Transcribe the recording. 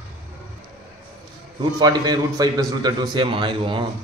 Root 45 root 5 plus root 32 சேமா இதுவும்?